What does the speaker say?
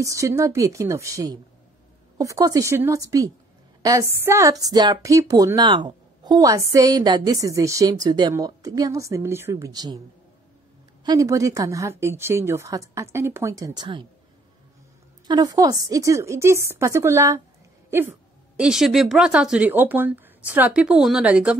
It should not be a thing of shame. Of course, it should not be. Except there are people now who are saying that this is a shame to them. We are not in the military regime. Anybody can have a change of heart at any point in time. And of course, it is this particular, if it should be brought out to the open so that people will know that the government